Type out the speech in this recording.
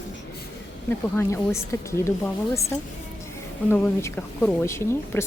Непогані ось такі додавалися. В новиночках вкорочені.